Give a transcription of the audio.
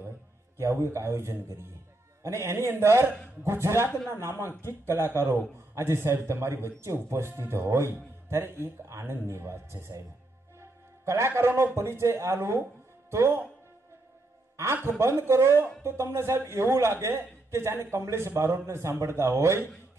કે આવું એક આયોજન કરીએ અને એની અંદર ગુજરાતના નામાંકિત કલાકારો આજે સાહેબ તમારી વચ્ચે ઉપસ્થિત હોય ત્યારે એક આનંદની વાત છે સાહેબ. કલાકારોનો પરિચય આલું તો આંખ બંધ કરો તો તમને સાહેબ એવું લાગે કે જાણે કમલેશ બારોટને સાંભળતા હોય.